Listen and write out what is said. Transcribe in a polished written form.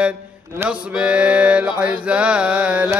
نصب العزالة.